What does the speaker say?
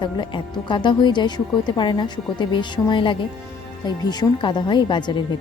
রাস্তাগুলো এত কাদা হয়ে যায় শুকোতে পারে না, শুকোতে বেশ সময় লাগে, তাই ভীষণ কাদা হয় এই বাজারের ভেতর।